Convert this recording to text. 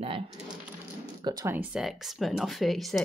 No, got 26, but not 36.